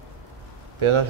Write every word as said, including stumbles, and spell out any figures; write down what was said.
Pena.